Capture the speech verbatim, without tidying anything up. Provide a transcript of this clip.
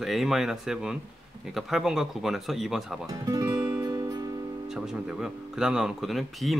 A 마이너 세븐, 그러니까 팔 번과 구 번에서 이 번, 사 번 잡으시면 되고요. 그 다음 나오는 코드는 B.